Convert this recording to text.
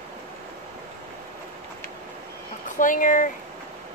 A clinger.